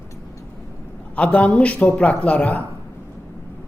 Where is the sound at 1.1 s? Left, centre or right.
Centre.